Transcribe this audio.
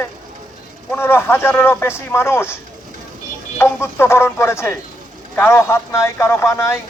15,000-এরও বেশি মানুষ পঙ্গুত্ব বরণ করেছে। কারো হাত নাই, কারো পা নাই।